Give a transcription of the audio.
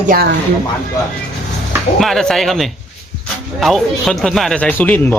ยา มาแต่ไสครับนี่ เอาเพิ่นมาแต่ไสสุรินทร์บ่